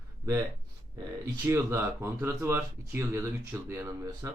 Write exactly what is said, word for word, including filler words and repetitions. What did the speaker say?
Ve iki yıl daha kontratı var. iki yıl ya da üç yılda yanılmıyorsam.